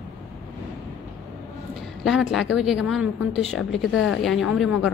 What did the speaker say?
لحمة العكاوي دي يا جماعة أنا ما كنتش قبل كده يعني عمري ما جربتها.